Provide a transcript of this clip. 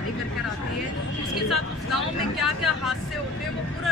कर कर आती है, उसके साथ उस गांव में क्या क्या हादसे होते हैं वो पूरा।